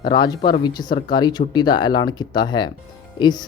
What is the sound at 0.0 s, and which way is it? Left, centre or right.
Speech, centre.